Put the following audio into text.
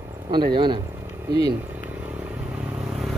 Mana dia mana? Iin.